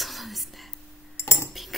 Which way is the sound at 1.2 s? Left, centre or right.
Left.